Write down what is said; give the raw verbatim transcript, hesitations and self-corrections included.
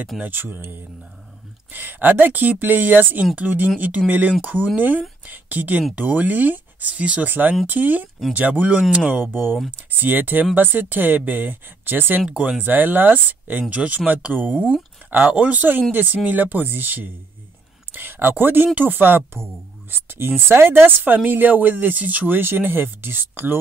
At Naturena. Other key players including Itumeleng Khune, Keagan Dolly, Sifiso Hlanti, Njabulo Ngcobo, Siyethemba Sithebe, Jason Gonzalez and George Matlou are also in the similar position. According to FARPost, insiders familiar with the situation have disclosed.